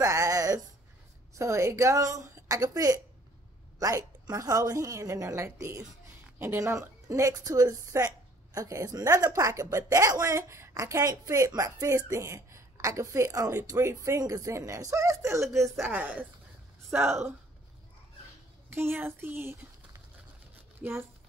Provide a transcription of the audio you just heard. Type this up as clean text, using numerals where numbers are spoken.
Size. So it go, I can fit like my whole hand in there like this. And then I'm next to it, okay, it's another pocket, but that one I can't fit my fist in. I can fit only 3 fingers in there. So it's still a good size. So can y'all see it? Yes.